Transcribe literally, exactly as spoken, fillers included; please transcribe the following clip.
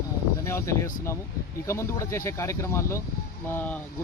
ధన్యవాదాలు తెలియజేస్తున్నాము. ఇక ముందు కూడా చేసే కార్యక్రమాల్లో మా.